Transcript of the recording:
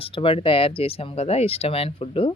కష్టపడి తయారు చేసాం కదా ఇష్టమైన ఫుడ్.